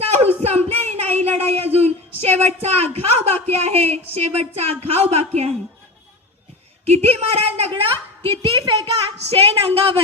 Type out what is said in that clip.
संपलेली नाही लढाई अजून, शेवटचा घाव बाकी आहे, शेवटचा घाव बाकी आहे. किती माराल दगड, किती फेका शेण अंगावर.